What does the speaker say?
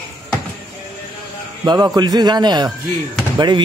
बाबा कुल्फी खाने आए हो? जी। बड़े।